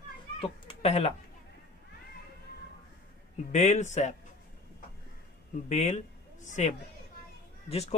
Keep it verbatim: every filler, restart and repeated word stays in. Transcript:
तो पहला bell shape, bell shaped, जिसको।